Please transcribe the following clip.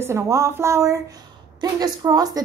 And a wallflower. Fingers crossed that